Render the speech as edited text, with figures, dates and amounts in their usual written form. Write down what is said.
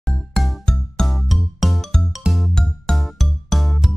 (no speech)